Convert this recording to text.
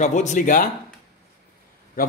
Já vou desligar. Já